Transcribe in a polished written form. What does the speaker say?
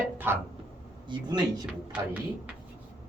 반, 2분의 25파이.